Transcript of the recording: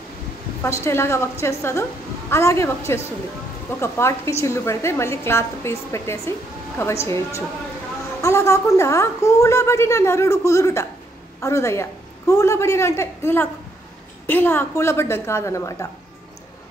First ఎలాగ work చేస్తుందో అలాగే వర్క్ చేస్తుంది. ఒక పార్ట్కి చిల్లు పడితే మళ్ళీ క్లాత్ పీస్ పెట్టేసి కవర్ చేయొచ్చు. అలా కాకుండా కూలబడిన నరుడు కుదురుట అరుదయ్య. కూలబడిన అంటే ఇలా ఇలా కూలబడ్డం కాదనమాట.